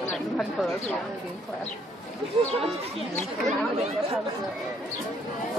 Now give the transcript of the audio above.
Har den fået også igen, tror jeg.